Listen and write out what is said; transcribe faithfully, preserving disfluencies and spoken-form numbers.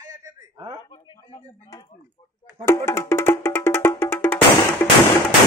పట్టు పట్టు.